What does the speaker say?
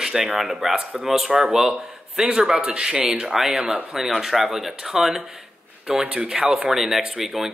Staying around Nebraska for the most part. Well, things are about to change. I am planning on traveling a ton, going to California next week, going